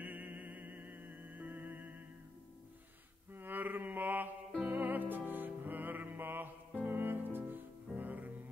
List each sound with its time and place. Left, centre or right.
0.0 s music: right
3.3 s mantra: right
4.6 s music: right